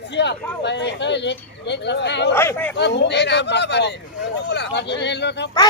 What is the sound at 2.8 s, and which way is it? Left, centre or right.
A man's voice, left.